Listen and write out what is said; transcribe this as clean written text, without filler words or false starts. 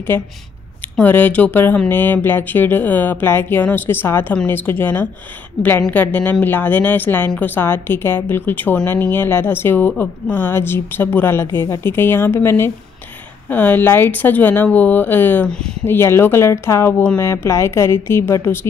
है। और जो ऊपर हमने black shade apply किया ना, उसके साथ हमने इसको जो है ना ब्लेंड कर देना, मिला देना है इस लाइन को साथ, ठीक है। बिल्कुल छोड़ना नहीं है, अलहदा से वो अजीब सा बुरा लगेगा, ठीक है। यहाँ पे मैंने लाइट सा जो है ना वो येलो कलर था वो मैं अप्लाई कर रही थी, बट उसकी।